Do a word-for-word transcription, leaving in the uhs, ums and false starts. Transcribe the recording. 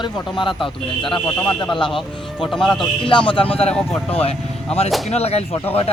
Photo মারা তাও তুমি যারা ফটো মারতে পারলা হোক, ফটো মারা তাও ইলা মজার মজার এক ফটো হয়। আমার স্ক্রিনও লাগাইল ফটো কয়টা।